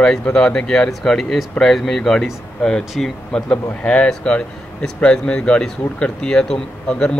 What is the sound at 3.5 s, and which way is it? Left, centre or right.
Speech, left.